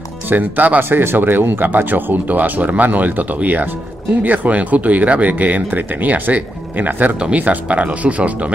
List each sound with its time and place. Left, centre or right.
0.3 s speech: right